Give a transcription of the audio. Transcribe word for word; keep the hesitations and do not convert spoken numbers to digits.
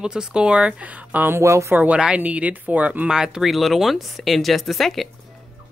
To score um, well for what I needed for my three little ones in just a second.